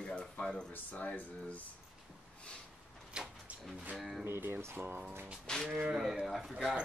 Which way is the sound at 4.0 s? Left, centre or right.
Centre.